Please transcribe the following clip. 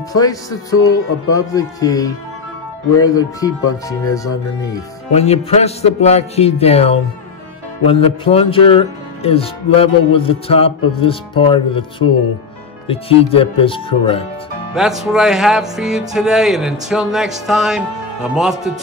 Place the tool above the key where the key bunching is underneath. When you press the black key down, when the plunger is level with the top of this part of the tool, the key dip is correct. That's what I have for you today, and until next time, I'm off to